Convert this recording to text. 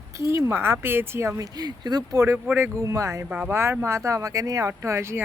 কি মা পেয়েছি আমি, শুধু পড়ে পড়ে ঘুমায়। বাবা আর মা তো আমাকে নিয়ে অট্টহাসি।